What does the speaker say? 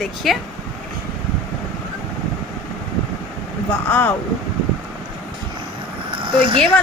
देखिए, वाओ। तो ये वाला।